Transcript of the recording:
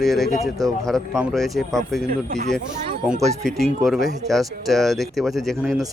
রেখেছে। তো ভারত পাম্প রয়েছে, পাম্পে কিন্তু ডিজে পঙ্কজ ফিটিং করবে। জাস্ট দেখতে পাচ্ছ যেখানে কিন্তু।